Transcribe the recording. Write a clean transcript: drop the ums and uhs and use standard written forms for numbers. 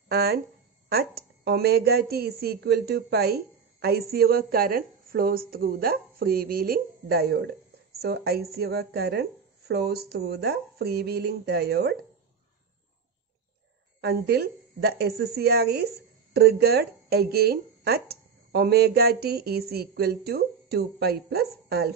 And at omega t is equal to pi, I0 current flows through the freewheeling diode. So I0 current flows through the freewheeling diode until the SCR is triggered again at omega t is equal to 2 pi plus alpha.